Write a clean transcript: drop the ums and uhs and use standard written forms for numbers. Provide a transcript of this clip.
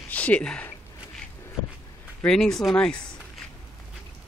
Shit. Raining so nice.